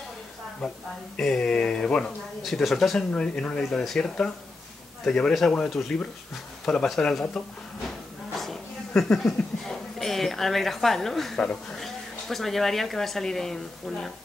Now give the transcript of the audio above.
Vale. Bueno, si te soltasen en una isla desierta, ¿te llevarías alguno de tus libros para pasar el rato? Sí. Ahora me dirás cuál, ¿no? Claro. Pues me llevaría el que va a salir en junio.